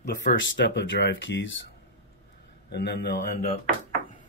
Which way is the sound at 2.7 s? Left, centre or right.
Left.